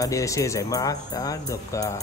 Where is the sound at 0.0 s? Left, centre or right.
Centre.